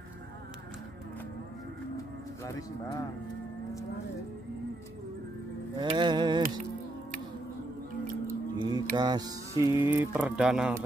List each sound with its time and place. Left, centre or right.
2.4 s speech: centre
5.8 s speech: centre
8.5 s mantra: centre
8.9 s speech: centre